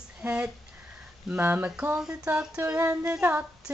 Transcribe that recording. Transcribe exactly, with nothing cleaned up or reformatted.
Head. Mama called the doctor and the doctor.